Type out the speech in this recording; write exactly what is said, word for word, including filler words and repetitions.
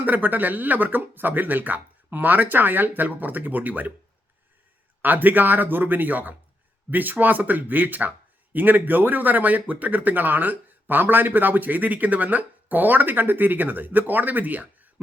മാനസാന്തരപ്പെട്ടാൽ എല്ലാവർക്കും സഭയിൽ നിൽക്കാം. മറിച്ചായാൽ ചിലപ്പോൾ പുറത്തേക്ക് പോണ്ടി വരും. അധികാര ദുർവിനിയോഗം, വിശ്വാസത്തിൽ വീഴ്ച, ഇങ്ങനെ ഗൗരവതരമായ കുറ്റകൃത്യങ്ങളാണ് പാംപ്ലാനി പിതാവ് ചെയ്തിരിക്കുന്നുവെന്ന് കോടതി കണ്ടെത്തിയിരിക്കുന്നത്. ഇത് കോടതി വിധിയാണ്.